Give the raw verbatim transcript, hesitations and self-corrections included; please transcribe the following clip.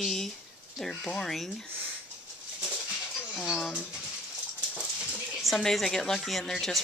They're boring. Um, some days I get lucky and they're just